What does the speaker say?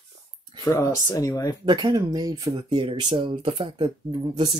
For us, anyway. They're kind of made for the theater, so the fact that this is